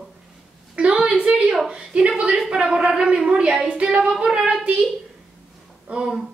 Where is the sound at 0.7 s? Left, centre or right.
Centre.